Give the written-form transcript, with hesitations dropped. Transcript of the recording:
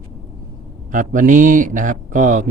ครับวันนี้นะครับก็